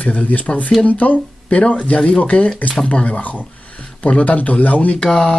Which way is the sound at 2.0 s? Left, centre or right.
Left.